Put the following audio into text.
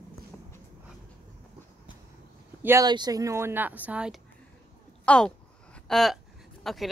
Yellow signal on that side. Oh, okay.